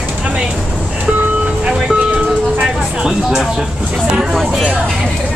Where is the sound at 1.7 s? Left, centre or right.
Centre.